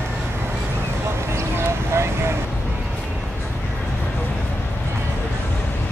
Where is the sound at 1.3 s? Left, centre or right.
Right.